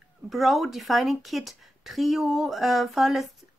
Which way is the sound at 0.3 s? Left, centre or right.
Centre.